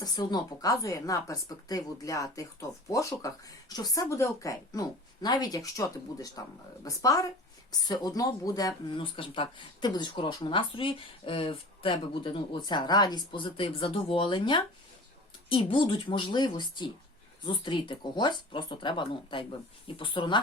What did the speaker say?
Все одно показує на перспективу для тих, хто в пошуках, що все буде окей. Ну, навіть якщо ти будеш там без пари, все одно буде, ну, скажімо так, ти будеш в хорошому настрої, в тебе буде, ну, оця радість, позитив, задоволення, і будуть можливості зустріти когось, просто треба, ну, так якби і по сторонах.